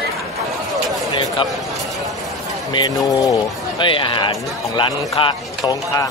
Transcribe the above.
นี่ครับ เมนู อาหารของร้านข้างโต๊ะข้าง